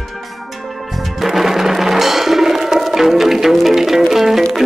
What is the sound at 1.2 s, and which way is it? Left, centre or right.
Music, centre.